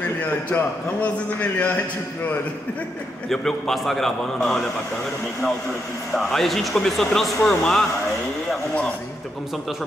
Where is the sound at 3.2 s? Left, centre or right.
Centre.